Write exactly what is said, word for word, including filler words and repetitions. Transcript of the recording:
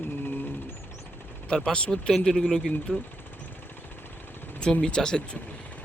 তার পার্শ্ববর্তী অঞ্চলগুলো কিন্তু জমি, চাষের জমি।